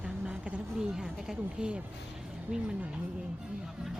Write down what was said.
ทางมากาญจนบุรีค่ะใกล้ๆกรุงเทพ วิ่งมาหน่อยนึงเองเนี่ย